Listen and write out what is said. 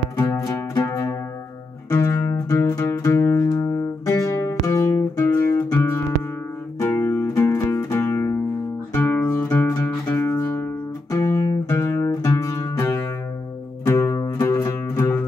(no speech)